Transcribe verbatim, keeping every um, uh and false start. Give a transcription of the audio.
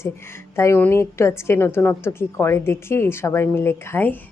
তাই উনি একটু আজকে নতুনত্ব কী করে দেখি, সবাই মিলে খাই।